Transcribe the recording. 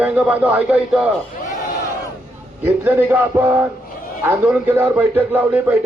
दिव्यांग बांधव आहे का इथं? घेतलं नाही का आपण? आंदोलन केल्यावर बैठक लावली, बैठक.